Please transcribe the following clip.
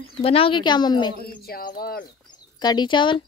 बनाओगे क्या मम्मी? कढ़ी चावल। कढ़ी चावल।